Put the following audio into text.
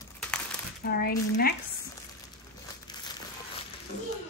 Alrighty, next.